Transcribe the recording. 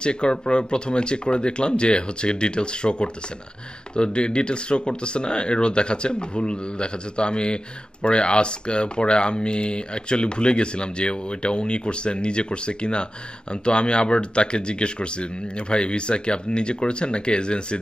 Check করার পর প্রথমে চেক করে দেখলাম যে হচ্ছে ডিটেলস শো করতেছে না। তো ডিটেলস শো করতেছে না, এরর দেখাচ্ছে, ভুল দেখাচ্ছে। তো আমি পরে আমি অ্যাকচুয়ালি ভুলে গেছিলাম যে ওইটা উনি করছেন, নিজে করছে কি না। তো আমি আবার তাকে জিজ্ঞেস করছি, ভাই ভিসা কি আপনি নিজে করেছেন নাকি এজেন্সি?